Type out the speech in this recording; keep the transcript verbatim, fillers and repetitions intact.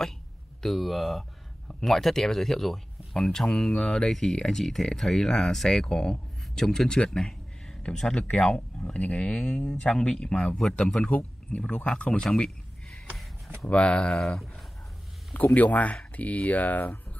Từ uh, ngoại thất thì em đã giới thiệu rồi. Còn trong uh, đây thì anh chị thể thấy là xe có chống trơn trượt này, kiểm soát lực kéo, những cái trang bị mà vượt tầm phân khúc, những phân khúc khác không được trang bị. Và cụm điều hòa thì uh,